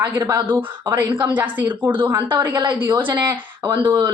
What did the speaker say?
ಆಗಿರಬಾರ್ದು, ಅವರ ಇನ್ಕಮ್ ಜಾಸ್ತಿ ಇರ್ಕೂಡ್ದು, ಅಂಥವರಿಗೆಲ್ಲ ಇದು ಯೋಜನೆ ಒಂದು.